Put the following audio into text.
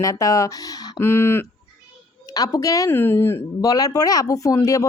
না। তা আপুকে বলার পরে আপু ফোন দিয়ে।